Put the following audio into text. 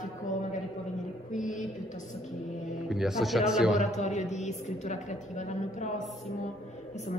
Magari può venire qui, piuttosto che quindi associazione. Un laboratorio di scrittura creativa l'anno prossimo. Insomma,